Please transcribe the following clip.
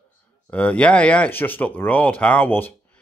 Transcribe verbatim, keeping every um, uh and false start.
Uh, yeah, yeah, it's just up the road, Harwood.